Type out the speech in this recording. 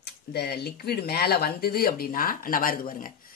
இந்த லிக்விட் மேலே வந்தது அப்படின்னா என்ன வருது பாருங்க.